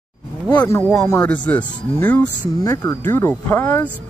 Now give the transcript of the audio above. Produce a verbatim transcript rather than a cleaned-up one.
What in the Walmart is this? New snickerdoodle pies?